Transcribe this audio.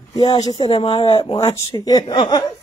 Yeah, she said them alright, Moashi, you know.